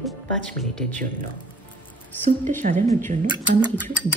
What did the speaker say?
5 মিনিটের জন্য। স্যুপটা সাজানোর জন্য আমি কিছু